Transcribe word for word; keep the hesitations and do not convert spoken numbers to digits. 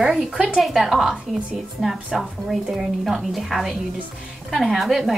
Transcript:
You could take that off. You can see it snaps off right there, and you don't need to have it. You just kind of have it by